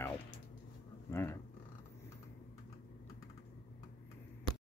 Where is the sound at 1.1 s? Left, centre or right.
Centre.